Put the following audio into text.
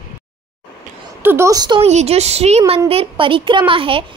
तो दोस्तों, ये जो श्री मंदिर परिक्रमा है,